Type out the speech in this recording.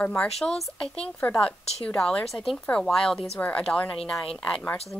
Marshalls, I think, for about $2. I think for a while these were $1.99 at Marshalls.